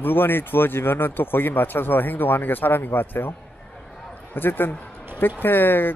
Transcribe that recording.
물건이 주어지면은 또 거기 맞춰서 행동하는 게 사람인 것 같아요. 어쨌든 백팩.